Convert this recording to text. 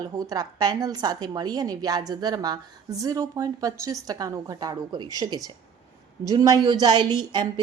Malhotra panel સાથે મળી અને વ્યાજ દરમાં 0.25 ટકાનો ઘટાડો કરી શકે છે. જૂનમાં યોજાયેલી એમપી.